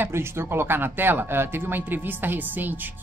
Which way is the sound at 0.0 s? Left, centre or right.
Right.